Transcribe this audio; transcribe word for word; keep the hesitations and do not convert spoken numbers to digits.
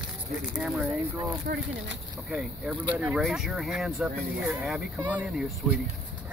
Get camera angle. Okay, everybody raise your hands up in the air. Abby, come on in here, sweetie.